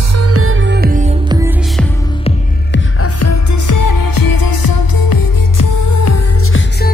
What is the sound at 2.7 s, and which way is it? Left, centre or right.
Music, left.